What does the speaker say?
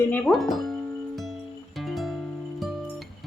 নেব।